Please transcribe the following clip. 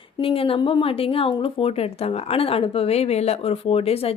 நீங்கள் நம்ப மாட்டீங்க, அவங்களும் ஃபோட்டோ எடுத்தாங்க. ஆனால் அனுப்பவே இல்லை. ஒரு 4 டேஸ்.